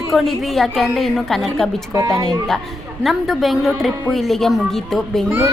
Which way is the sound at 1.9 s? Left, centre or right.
Right.